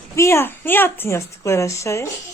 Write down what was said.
Via, niye attın yastıkları aşağıya?